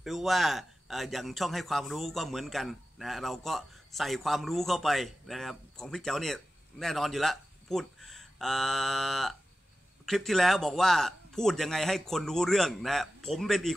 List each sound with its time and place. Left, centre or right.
0.0 s a man's voice: centre